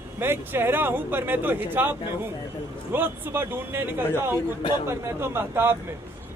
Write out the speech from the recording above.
मैं एक चेहरा हूँ पर मैं तो हिजाब में हूँ। रोज सुबह ढूंढने निकलता हूँ खुद को पर मैं तो महताब में।